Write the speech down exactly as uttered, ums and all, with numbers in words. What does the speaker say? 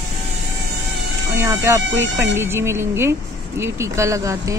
और यहाँ पे आपको एक पंडित जी मिलेंगे, ये टीका लगाते हैं।